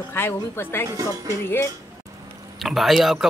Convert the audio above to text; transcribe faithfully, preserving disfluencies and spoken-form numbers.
खाए वो भी पछताए कि कब फिर ये। भाई आपका।